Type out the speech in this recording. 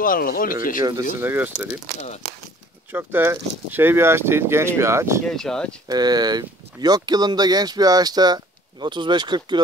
Aralarda 12 yaşında Gövdesini de göstereyim. Evet. Çok da şey bir ağaç değil, genç bir ağaç. Genç ağaç. Yok yılında genç bir ağaçta 35-40 kilo.